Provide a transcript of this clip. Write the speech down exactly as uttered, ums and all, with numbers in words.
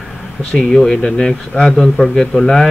See you in the next. Uh, don't forget to like.